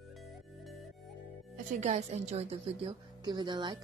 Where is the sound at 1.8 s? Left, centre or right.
Right.